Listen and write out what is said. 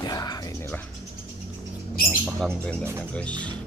Ya, inilah penampakan tendanya guys.